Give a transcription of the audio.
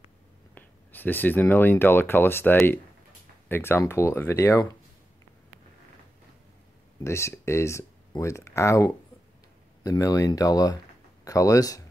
So this is the $1 Million Collarstay example video. This is without the $1 Million collars.